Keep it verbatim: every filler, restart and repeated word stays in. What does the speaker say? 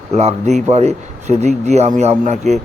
লাগতেই পারে। সেদিক দিয়ে আমি আপনাকে।